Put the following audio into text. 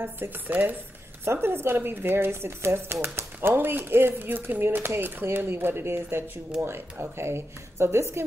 Success. Something is going to be very successful only if you communicate clearly what it is that you want, okay? So this can